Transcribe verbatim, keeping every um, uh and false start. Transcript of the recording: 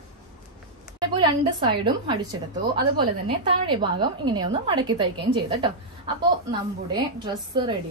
ഇപ്പോൾ രണ്ട് സൈഡും അടിച്ചെടുത്തു. അതുപോലെ തന്നെ താഴെ ഭാഗം ഇങ്ങനെയൊന്ന് മടക്കി തയ്ക്കുകയും ചെയ്തു കേട്ടോ. അപ്പോൾ നമ്മുടെ ഡ്രസ്സ് റെഡി.